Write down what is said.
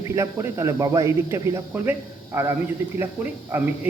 Fill up করে তাহলে বাবা এই দিকটা ফিল আপ করবে, আর আমি যদি ফিল আপ করি আমি।